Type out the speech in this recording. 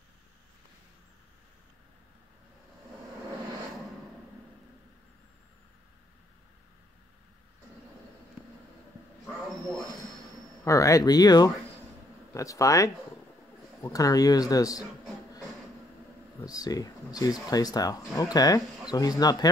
Alright, Ryu. That's fine. What kind of Ryu is this? Let's see. Let's see his playstyle. Okay, so he's not